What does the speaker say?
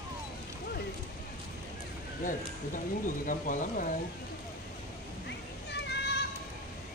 Kan, kau tak rindu ke kampung halaman?